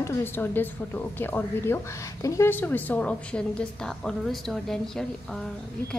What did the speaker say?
To restore this photo, okay, or video, then here's the restore option. Just tap on restore. Then here you are, you can.